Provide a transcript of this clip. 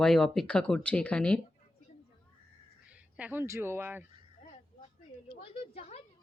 সবাই অপেক্ষা করছে এখানে। এখন জোয়ার।